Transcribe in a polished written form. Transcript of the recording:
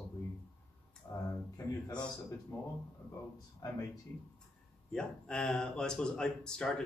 Can you tell us a bit more about MAT? Yeah, well, I suppose I started.